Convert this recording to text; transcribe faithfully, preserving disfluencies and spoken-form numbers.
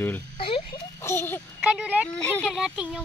Kan dulu.